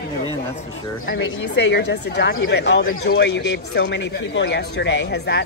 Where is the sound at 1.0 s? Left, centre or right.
Left.